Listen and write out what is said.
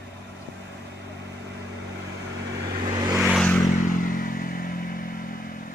(no speech)